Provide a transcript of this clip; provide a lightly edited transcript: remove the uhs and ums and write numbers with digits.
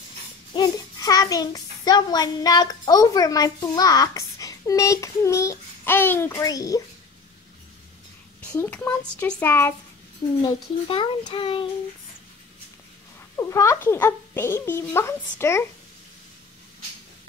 And having someone knock over my blocks make me angry. Pink Monster says, making valentines. Rocking a baby monster.